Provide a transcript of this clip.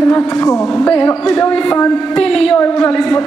Ratko, Bero, vide ovi fantini, joj, užali smo.